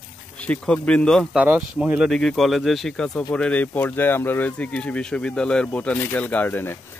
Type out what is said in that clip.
শিক্ষকবৃন্দ, তাড়াশ মহিলা ডিগ্রি কলেজের শিক্ষা সফরের এই পর্যায়ে আমরা রয়েছি কৃষি বিশ্ববিদ্যালয়ের বোটানিক্যাল গার্ডেনে।